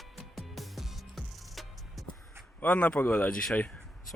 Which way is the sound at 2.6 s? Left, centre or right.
Left.